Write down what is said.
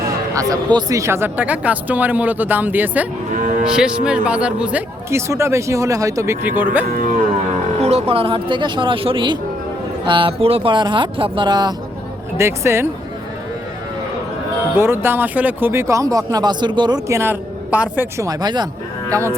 আচ্ছা, 25,000 টাকা কাস্টমার মূলত দাম দিয়েছে। শেষমেশ বাজার বুঝে কিছুটা বেশি হলে হয়তো বিক্রি করবে। পুরোপাড়ার হাট থেকে সরাসরি পুরোপাড়ার হাট আপনারা দেখছেন। গরুর দাম আসলে খুবই কম, বকনা বাছুর গরুর কেনার পারফেক্ট সময়। ভাইজান কেমন?